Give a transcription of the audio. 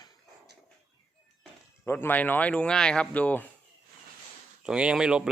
รถใหม่น้อยดูง่ายครับดู ตรงนี้ยังไม่ลบ